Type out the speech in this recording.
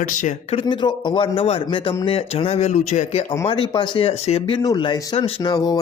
ઘટશે. ખેડૂત મિત્રો, અવારનવાર મેં તમને જણાવેલું છે કે અમારી પાસે સેબીનું લાયસન્સ ન હોવા.